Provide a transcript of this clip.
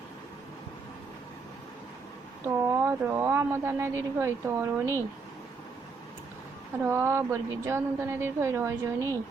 ত র মূর্ধন্য দীর্ঘই তরণী। র বর্গীয় জ দন্তন্য দীর্ঘই রজনী।